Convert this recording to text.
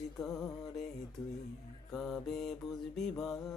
তোরে তুই কবে বুঝবি বল।